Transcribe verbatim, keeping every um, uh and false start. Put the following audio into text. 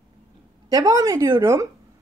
Devam ediyorum.